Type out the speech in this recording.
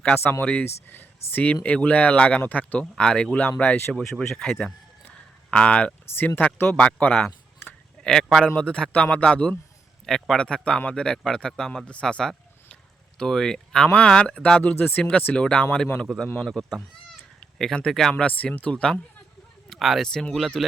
কাঁচামরিচ, সিম এগুলা লাগানো থাকতো। আর এগুলো আমরা এসে বসে বসে খাইতাম। আর সিম থাকতো বাগ করা, এক পাড়ের মধ্যে থাকতো আমার দাদুর, এক পাড়ে থাকতো আমাদের, এক পাড়ে থাকতো আমাদের চাচার। তো আমার দাদুর যে সিম গাছ ছিল ওটা আমারই মনে করতাম। এখান থেকে আমরা সিম তুলতাম, আর এই সিমগুলো তুলে।